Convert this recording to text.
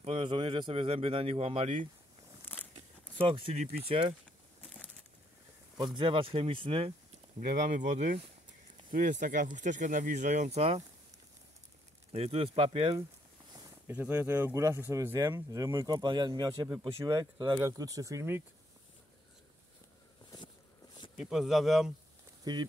Potem żołnierze sobie zęby na nich łamali. Sok, czyli picie. Podgrzewacz chemiczny. Wlewamy wody. Tu jest taka chusteczka nawilżająca. Tu jest papier. Jeszcze trochę tego gulaszu sobie zjem, żeby mój kompan miał ciepły posiłek. To nagram krótszy filmik. I pozdrawiam, Filip.